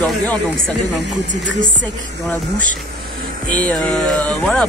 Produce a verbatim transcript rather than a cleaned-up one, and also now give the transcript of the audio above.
Burger, donc ça donne un côté très sec dans la bouche. Et euh, voilà.